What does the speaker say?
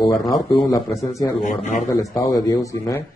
Gobernador, tuvimos la presencia del gobernador del estado, de Diego Sinhue.